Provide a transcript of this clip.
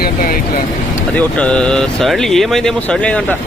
అది ఒక suddenly ఏమైందేమో, suddenly అయిందంట.